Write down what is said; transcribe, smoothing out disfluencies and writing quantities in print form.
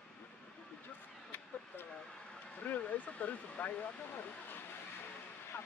ជិតពិតដល់ហើយរឿងអីសុទ្ធតែរឿងសំដែងអត់ទេ។